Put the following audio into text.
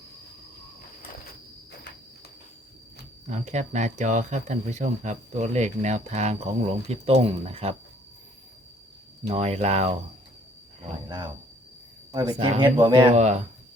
เอาแคปหน้าจอครับท่านผู้ชมครับ ตัวเลขแนวทางของหลวงพี่ต้งนะครับนอยลาว หน่อยเล่าว่าไปเก็บเฮ็ดบ่แม่ สามตัว